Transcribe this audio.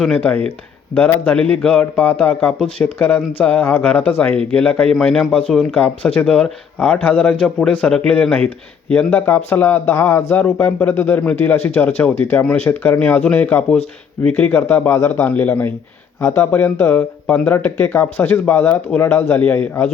येत आहेत. दरात झालेली घट पाहता कापूस शेतकऱ्यांचा हा घरातच आहे. गेल्या काही महिन्यांपासून कापसाचे दर 8,000च्या पुढे सरकलेले नाहीत. यंदा कापसाला 10,000 रुपयांपर्यंत दर मिळतील अशी चर्चा होती. त्यामुळे शेतकऱ्यांनी अजूनही कापूस विक्रीकरता बाजारात आणलेला नाही. आतापर्यंत 15% कापसाचीच बाजारात उलाढाल झाली आहे. अजून.